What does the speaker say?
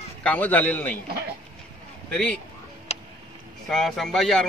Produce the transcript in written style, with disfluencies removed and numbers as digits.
कामच झालेलं नाही. तरी संभाजी.